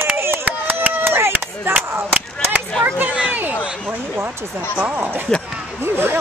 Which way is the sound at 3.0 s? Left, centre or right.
Right.